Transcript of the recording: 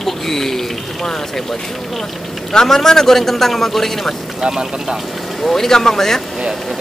Begitu Mas, hebat juga Mas. Lamaan mana goreng kentang sama goreng ini Mas? Lamaan kentang. Oh, ini gampang Mas ya? Iya.